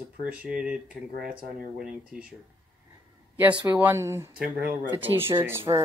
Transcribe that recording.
Appreciated. Congrats on your winning t-shirt. Yes, we won Timberhill the t-shirts for